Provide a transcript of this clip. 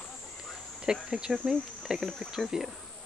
Take a picture of me, taking a picture of you.